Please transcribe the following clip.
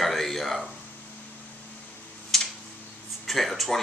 Got a 20